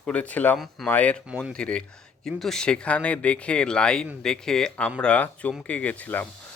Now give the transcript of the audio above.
করেছিলাম মায়ের মন্দিরে, কিন্তু সেখানে দেখে লাইন দেখে আমরা চমকে গেছিলাম।